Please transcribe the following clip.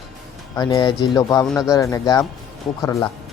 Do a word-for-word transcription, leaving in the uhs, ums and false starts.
અને જિલ્લો ભાવનગર અને ગામ ઉખરલા.